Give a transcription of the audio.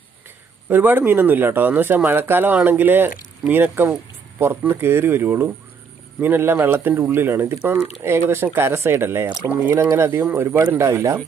ഒരുപാട് മീനൊന്നുമില്ല കേട്ടോ. എന്ന് വെച്ചാൽ മഴക്കാലമാണെങ്കിൽ മീനൊക്കെ പുറത്തുനിന്ന് കയറി വരുവുള്ളൂ. മീനെല്ലാം വെള്ളത്തിന്റെ ഉള്ളിലാണ്. ഇതിപ്പം ഏകദേശം കര സൈഡല്ലേ, അപ്പം മീനങ്ങനെ അധികം ഒരുപാടുണ്ടാവില്ല.